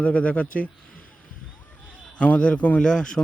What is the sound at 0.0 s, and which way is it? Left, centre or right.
Speech, left.